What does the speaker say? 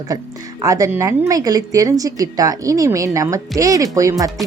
அதன் நன்மைகளை தெரிஞ்சுக்கிட்டா இனிமே நம்ம தேடி போய் மத்தி.